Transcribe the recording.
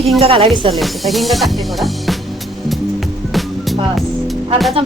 हिंग घालायला विसरले होते, तर हिंग टाकते थोडा. बस, अर्धा चमचा.